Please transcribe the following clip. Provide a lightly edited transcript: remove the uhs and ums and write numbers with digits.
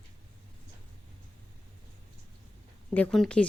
দেখুন কি।